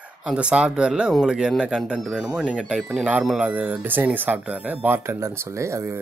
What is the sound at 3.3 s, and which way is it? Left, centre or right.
Speech, right.